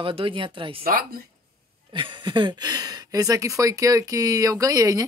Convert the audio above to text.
Tava doidinho atrás. Dado, né? Esse aqui foi que eu ganhei, né?